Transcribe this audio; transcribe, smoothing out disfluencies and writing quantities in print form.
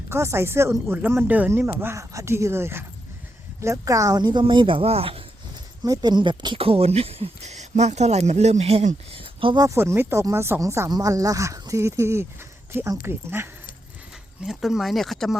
ก็ใส่เสื้ออุ่นๆ แล้วมันเดินนี่แบบว่าพอดีเลยค่ะ แล้ว ground นี่ก็ไม่แบบว่า ไม่เป็นแบบขี้โคลน มากเท่าไหร่มันเริ่มแห้ง เพราะว่าฝนไม่ตกมา2-3วันแล้วค่ะ ที่อังกฤษนะ เนี่ยต้นไม้เนี่ยเขาจะมา